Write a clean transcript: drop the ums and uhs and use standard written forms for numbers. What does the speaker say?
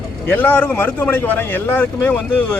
எல்லாருக்கும் மருத்துவமனைக்கு வராங்க, எல்லாருக்குமே வந்து.